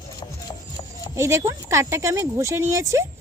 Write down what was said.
এই দেখুন, কাঠটাকে আমি ঘষে নিয়েছি।